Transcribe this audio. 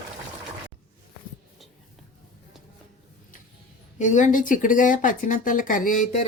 ఇదిగోండి చిక్కుడుకాయ పచ్చినత్తల కర్రీ అయితే.